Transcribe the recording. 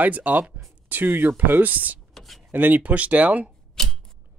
Up to your posts, and then you push down.